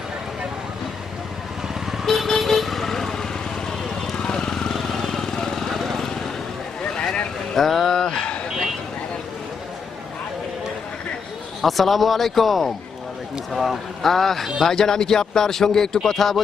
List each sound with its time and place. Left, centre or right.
2.0 s vehicle: centre
6.9 s vehicle: centre
7.5 s a sound: centre; by 8.4 s left
11.6 s a man's voice: centre